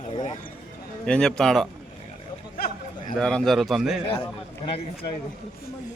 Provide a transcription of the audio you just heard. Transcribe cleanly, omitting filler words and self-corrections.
ఏం చెప్తున్నాడో బేరం జరుగుతుంది.